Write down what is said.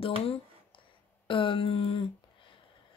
Dans.